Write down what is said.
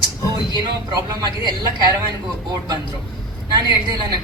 ಓ, ಏನೋ ಪ್ರಾಬ್ಲಮ್ ಆಗಿದೆ, ಎಲ್ಲ ಕ್ಯಾರವ್ಯಾನ್ಗೆ ಓಡ್ ಬಂದ್ರು. ನಾನು ಹೇಳ್ದೆ, ಇಲ್ಲ.